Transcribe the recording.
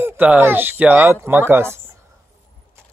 Taş, kağıt, makas.